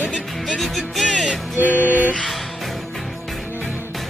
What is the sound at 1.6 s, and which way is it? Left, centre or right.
Music, right.